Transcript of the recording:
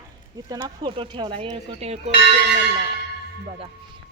इथं ना फोटो ठेवला येळकोट येळकोट मल्हार बघा.